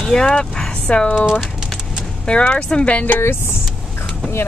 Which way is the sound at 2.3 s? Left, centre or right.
Left.